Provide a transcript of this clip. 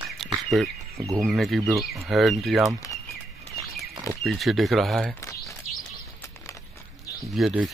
इस पे घूमने की भी है इंतजाम। और पीछे दिख रहा है, ये देखिए।